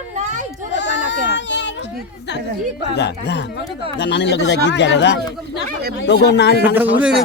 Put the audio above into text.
যা যা যা, নানির লগে যা, গীত গা যা। তোকে নানি।